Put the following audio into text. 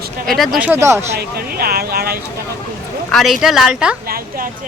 এটা 210। পাইকারি, আর 250 টাকা খুচরো। আর এইটা লালটা? লালটা আছে।